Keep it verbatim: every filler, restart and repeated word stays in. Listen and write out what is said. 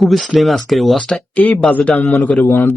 খুবই স্লিম আজকের এই ওয়াচটা। এই বাজেটে আমি মনে করি ওয়ান।